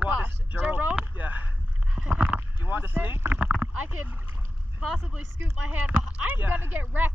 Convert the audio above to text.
Gosh, Jerome? Yeah. You want the sling? I could possibly scoop my hand behind. I'm gonna get wrecked.